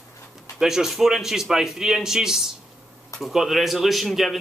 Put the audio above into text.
Measures 4 inches by 3 inches. We've got the resolution given.